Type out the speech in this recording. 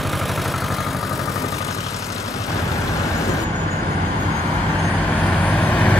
(no speech)